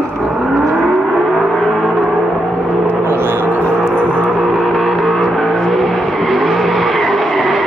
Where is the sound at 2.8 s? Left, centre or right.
Right.